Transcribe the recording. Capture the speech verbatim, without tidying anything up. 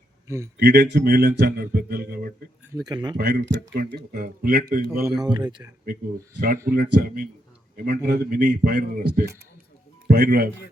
కీడెంచు మేలెంచు అన్నారు పెద్దలు కాబట్టి ఎందుకన్నా ఫైర్ పెట్టుకోండి. ఒక బుల్లెట్ ఇవాళ వన్ అవర్ అయితే. మీకు short bullets, I mean ఏమంటారు అది, mini fire stay fire.